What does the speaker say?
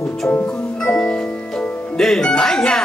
Chúng con để mái nhà.